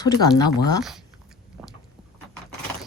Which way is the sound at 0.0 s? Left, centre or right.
Centre.